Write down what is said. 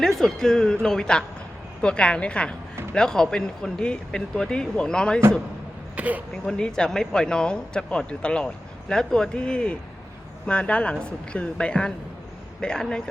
ที่สุดคือโนบิตะตัวกลางเนี่ยค่ะ แล้วเขาเป็นคนที่เป็นตัวที่ห่วงน้องมากที่สุด เป็นคนที่จะไม่ปล่อยน้องจะกอดอยู่ตลอด แล้วตัวที่มาด้านหลังสุดคือไบอัน ไบอันนั่นก็